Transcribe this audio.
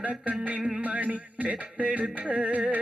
கண்ணின் மணி பெத்தெடுத்த.